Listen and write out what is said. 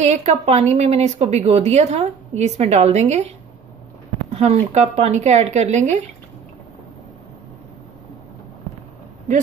1 cup पानी में मैंने इसको भिगो दिया था, ये इसमें डाल देंगे। हम कप पानी का ऐड कर लेंगे। जो